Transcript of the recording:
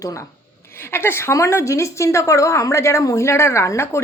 না। একটা সামান্য জিনিস চিন্তা করো, আমরা যারা মহিলারা রান্না করি।